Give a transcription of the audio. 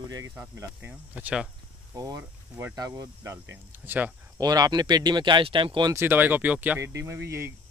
Urea के साथ मिलाते हैं। अच्छा। और वर्टागो डालते हैं। अच्छा, और आपने पेडी में क्या इस टाइम कौन सी दवाई का उपयोग किया? पेडी में भी यही।